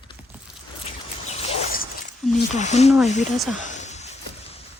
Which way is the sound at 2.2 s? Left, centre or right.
Centre.